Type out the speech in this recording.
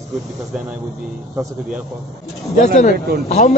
Good, because then I would be closer to the airport. Just a minute. How